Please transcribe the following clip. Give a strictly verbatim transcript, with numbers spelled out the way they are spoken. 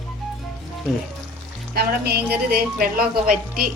നമ്മുടെ മീൻകറി ദേ വെള്ളമൊക്കെ വറ്റി.